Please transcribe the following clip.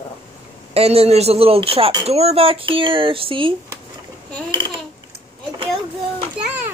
And then there's a little trap door back here, see? I go down.